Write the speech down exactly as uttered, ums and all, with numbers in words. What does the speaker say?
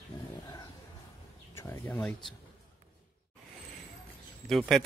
Uh, try again later. Do pet.